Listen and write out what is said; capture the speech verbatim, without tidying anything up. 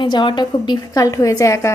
যাওয়াটা খুব ডিফিকাল্ট হয়ে যায় একা।